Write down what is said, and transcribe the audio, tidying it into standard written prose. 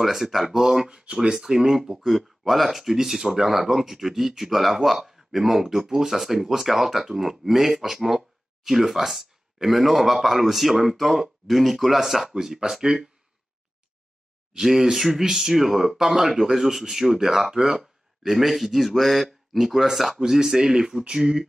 Cet album, sur les streamings, pour que, voilà, tu te dis, c'est son dernier album, tu te dis, tu dois l'avoir. Mais manque de peau, ça serait une grosse carotte à tout le monde. Mais franchement, qu'il le fasse. Et maintenant, on va parler aussi en même temps de Nicolas Sarkozy, parce que j'ai suivi sur pas mal de réseaux sociaux des rappeurs, les mecs qui disent, ouais, Nicolas Sarkozy, c'est il est foutu.